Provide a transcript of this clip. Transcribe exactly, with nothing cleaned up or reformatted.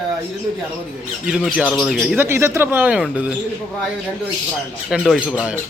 ഇരുന്നൂറ്റി അറുപത് കഴിയും. ഇരുന്നൂറ്റി അറുപത് കഴി. ഇതൊക്കെ ഇതെത്ര പ്രായമുണ്ട് ഇത്? ഇതിനിപ്പോ പ്രായം രണ്ട് വയസ്സ് പ്രായം ഉണ്ടാവും. രണ്ട് വയസ്സ് പ്രായം.